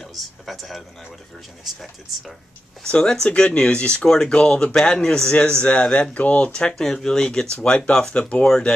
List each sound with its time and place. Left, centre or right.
0.0 s speech: centre
2.8 s speech: centre
6.7 s speech: centre